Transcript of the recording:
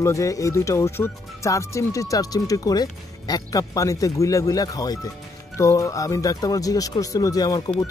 যে এই দুইটা ওষুধ 4 চিমটি 4 চিমটি করে 1 কাপ পানিতে গুইলা গুইলা খাওয়াইতে। তো আমি ডাক্তার জিজ্ঞেস করছিল যে আমার কবুতর।